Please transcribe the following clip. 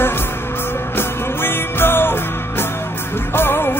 We know we all.